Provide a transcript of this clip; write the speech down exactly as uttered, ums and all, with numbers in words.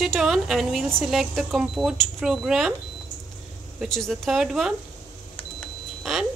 It on and we'll select the Comport program, which is the third one, and